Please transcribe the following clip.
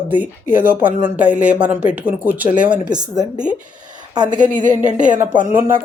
ఏదో పనులు ఉంటాయిలే, మనం పెట్టుకుని కూర్చోలేము అనిపిస్తుందండి. అందుకని ఇదేంటంటే ఏమైనా పనులున్నా.